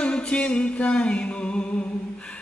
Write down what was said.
Mencintaimu.